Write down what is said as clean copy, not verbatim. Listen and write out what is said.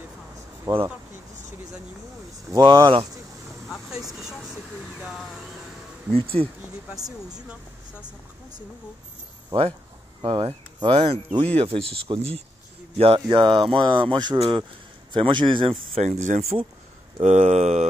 Enfin, ça fait Voilà. longtemps qu'il existe chez les animaux. Et Voilà. Après, ce qui change, c'est qu'il a muté. Il est passé aux humains. Ça par contre, c'est nouveau. Ouais, oui, enfin, c'est ce qu'on dit. Moi, j'ai des infos.